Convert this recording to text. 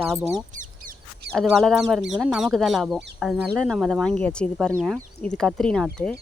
லாபம். அது வளராமல் இருந்ததுன்னா நமக்கு தான் லாபம். அதனால நம்ம அதை வாங்கியாச்சு. இது பாருங்கள், இது கத்திரி நாற்று.